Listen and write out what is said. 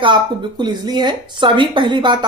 आपको बिल्कुल इजीली है। सभी पहली बात।